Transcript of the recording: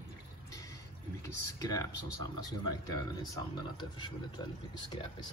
Hur mycket skräp som samlas. Jag märkte även i sanden att det försvunnit väldigt mycket skräp i.